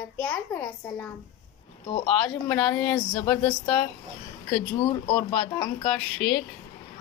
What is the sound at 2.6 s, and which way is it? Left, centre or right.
A child's voice, centre.